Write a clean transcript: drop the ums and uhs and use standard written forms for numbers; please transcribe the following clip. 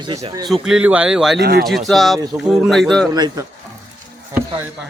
सुकलेली वायली मिरचीचा पूर्ण इथं.